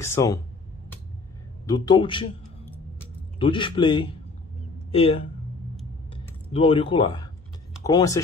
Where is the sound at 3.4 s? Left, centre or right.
Centre.